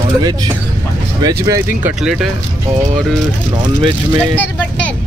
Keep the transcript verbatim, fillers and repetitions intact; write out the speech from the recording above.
Non veg veg में I think cutlet है और नॉन वेज में बटर बटर।